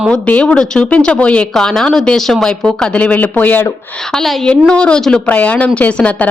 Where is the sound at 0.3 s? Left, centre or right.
Centre.